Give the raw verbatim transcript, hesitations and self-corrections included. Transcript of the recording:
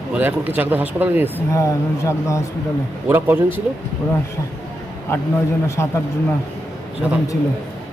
মানে এখন কি চাকদা হাসপাতালে নিয়ে এসেছে? হ্যাঁ, এখন চাকদা হসপিটালে। ওরা কজন ছিল? ওরা সা- আট নয় জন, সাত আট জন এরকম ছিল।